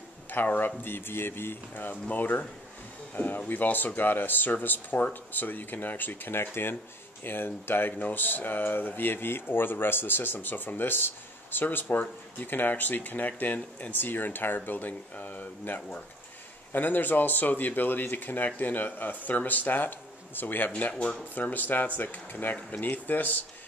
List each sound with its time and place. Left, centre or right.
0.3 s speech: left
0.8 s speech: left
3.4 s speech: left